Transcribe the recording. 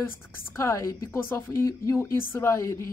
sky because of you, Israeli.